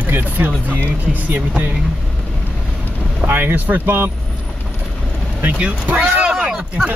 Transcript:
Good field of view, you can see everything. All right, here's first bump. Thank you. Oh.